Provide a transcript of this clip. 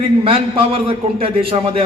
Man power जर कोणत्या देशामध्ये.